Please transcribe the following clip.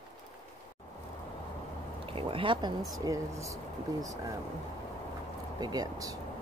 Okay, what happens is these, they get